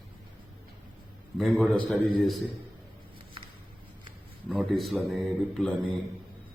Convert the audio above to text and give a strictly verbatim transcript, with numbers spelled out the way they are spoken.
మేము కూడా స్టడీ చేసి నోటీసులని, విప్లని.